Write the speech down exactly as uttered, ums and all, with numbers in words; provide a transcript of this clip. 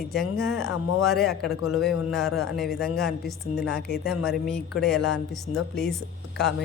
నిజంగా అమ్మవారే అక్కడ కొలువై ఉన్నారు అనే విధంగా అనిపిస్తుంది నాకైతే. మరి మీకు కూడా ఎలా అనిపిస్తుందో ప్లీజ్ కామెంట్.